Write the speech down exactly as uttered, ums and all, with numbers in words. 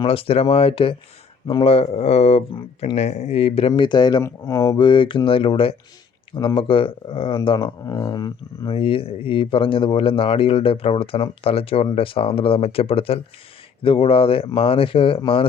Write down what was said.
നമ്മൾ സ്ഥിരമായിട്ട് നമ്മൾ പിന്നെ ഈ ബ്രഹ്മി തൈലം ഉപയോഗിക്കുന്നതിലൂടെ നമുക്ക് എന്താണ് ഈ ഈ പറഞ്ഞതുപോലെ നാഡികളുടെ പ്രവർത്തനം, തലച്ചോറിൻ്റെ സാന്ദ്രത മെച്ചപ്പെടുത്തൽ, ഇതുകൂടാതെ മാനസിക.